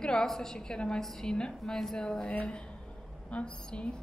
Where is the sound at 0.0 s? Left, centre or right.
Centre.